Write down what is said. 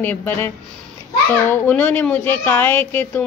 Neighbour हैं, तो उन्होंने मुझे कहा है कि तुम।